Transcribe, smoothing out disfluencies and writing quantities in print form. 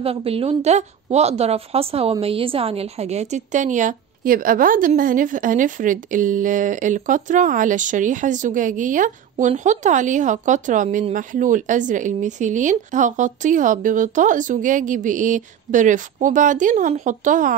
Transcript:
باللون ده وأقدر افحصها واميزها عن الحاجات التانية. يبقى بعد ما هنفرد القطرة على الشريحة الزجاجية ونحط عليها قطرة من محلول أزرق الميثيلين، هغطيها بغطاء زجاجي بإيه؟ برفق، وبعدين هنحطها.